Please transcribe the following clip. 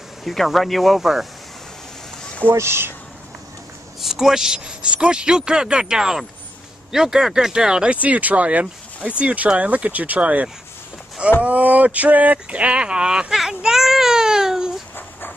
He's gonna run you over. Squish. Squish. Squish, you can't get down. You can't get down. I see you trying. I see you trying. Look at you trying. Oh, trick. Ah. Down.